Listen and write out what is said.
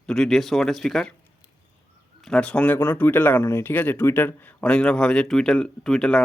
দুটি 150 ওয়াটের স্পিকার, আর সঙ্গে কোনো টুইটার লাগানো নেই, ঠিক আছে। টুইটার অনেকজন ভাবে যে টুইটার লাগানো।